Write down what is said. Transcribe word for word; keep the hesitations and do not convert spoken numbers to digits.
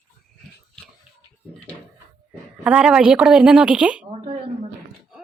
അതാരാ വഴിയെ കൂടെ വരുന്നത് നോക്കിക്കേ.